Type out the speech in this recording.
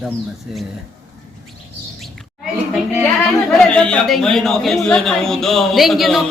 ગામમાં છે. એક મહિનો થઈ ગયો ને હું 10 વખત.